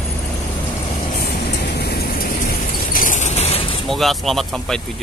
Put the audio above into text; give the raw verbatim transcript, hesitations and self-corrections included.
Semoga selamat sampai tujuan.